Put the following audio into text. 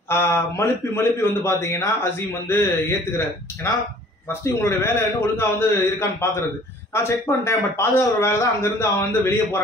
மழுப்பி மழுப்பி வந்து பார்த்தீங்கன்னா அசீம் வந்து ஏற்றுக்கிறார். ஏன்னா ஃபஸ்ட்டு இவங்களுடைய வேலை என்ன ஒழுங்காக வந்து இருக்கான்னு பார்க்குறது. நான் செக் பண்ணிட்டேன், பட் பாதுகாக்கிற வேலை தான் அங்கேருந்து அவன் வந்து வெளியே போகிறான்.